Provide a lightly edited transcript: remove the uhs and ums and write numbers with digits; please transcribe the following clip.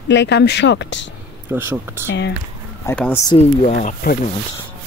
Like, I'm shocked. You're shocked. Yeah. I can see you are pregnant.